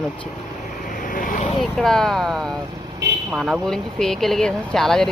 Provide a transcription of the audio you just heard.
వచ్చి ఇక్కడ మన గురించి ఫేక్ ఎలిగేషన్స్ చాలా.